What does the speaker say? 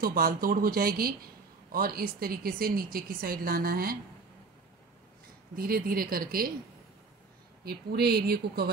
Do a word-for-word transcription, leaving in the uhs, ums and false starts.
तो बाल तोड़ हो जाएगी। और इस तरीके से नीचे की साइड लाना है, धीरे धीरे करके ये पूरे एरिया को कवर।